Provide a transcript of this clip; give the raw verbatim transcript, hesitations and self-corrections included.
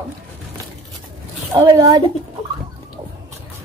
Oh my God.